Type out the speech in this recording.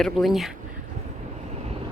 Вироблення.